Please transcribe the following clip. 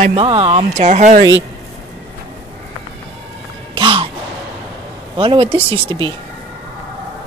My mom to hurry. God, I wonder what this used to be.